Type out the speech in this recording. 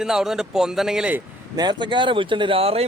അവിടെ നിന്ന് പൊന്തണെങ്കിലേ നേരത്തെക്കാരെ വിളിച്ചിട്ടുണ്ട്. ഒരു 6